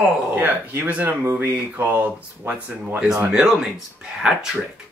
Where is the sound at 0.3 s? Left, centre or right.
Right.